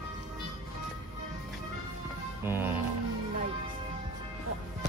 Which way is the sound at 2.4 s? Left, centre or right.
Centre.